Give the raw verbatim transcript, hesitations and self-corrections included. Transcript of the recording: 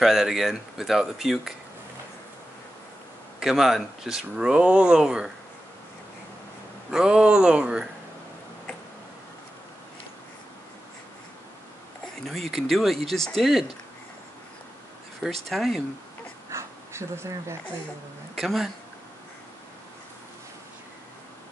Try that again without the puke. Come on, just roll over. Roll over. I know you can do it. You just did. The first time. She lifted her back leg a little bit. Come on.